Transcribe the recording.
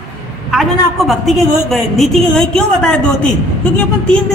आज मैंने आपको भक्ति के नीति के दोहे क्यों बताए 2-3, क्योंकि अपन 3 दिन।